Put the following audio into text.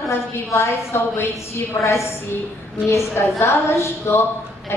Развивается войти в России. Мне сказала, что.